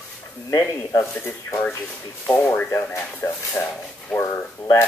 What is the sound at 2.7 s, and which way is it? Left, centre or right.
Speech, left.